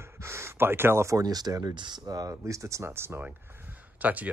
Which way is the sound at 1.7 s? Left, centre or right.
Right.